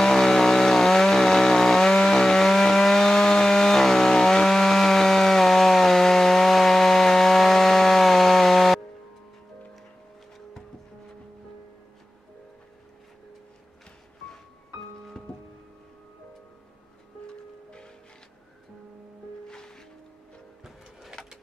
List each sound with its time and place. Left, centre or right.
0.0 s chainsaw: centre
15.2 s music: centre
17.3 s music: left
19.4 s music: centre
20.6 s bird: centre